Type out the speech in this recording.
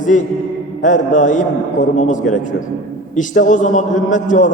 Her daim korumamız gerekiyor. İşte o zaman ümmet.